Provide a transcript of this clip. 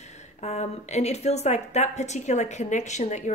And it feels like that particular connection that you're